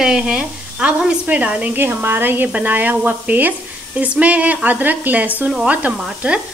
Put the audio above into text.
गए हैं। अब हम इसमें डालेंगे हमारा ये बनाया हुआ पेस्ट। इसमें है अदरक, लहसुन और टमाटर।